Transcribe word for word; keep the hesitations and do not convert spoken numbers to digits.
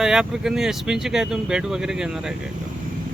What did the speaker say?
या प्रकरणी एस पींची काय तुम्ही भेट वगैरे घेणार आहे काय?